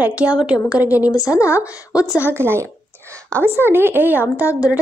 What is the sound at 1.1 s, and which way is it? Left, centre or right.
Speech, left.